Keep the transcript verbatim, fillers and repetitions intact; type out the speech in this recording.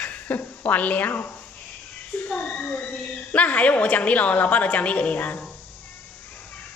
完了。那还用我奖励咯？老爸都奖励给你了。